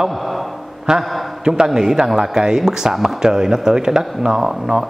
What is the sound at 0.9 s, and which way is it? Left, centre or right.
A man's voice, centre.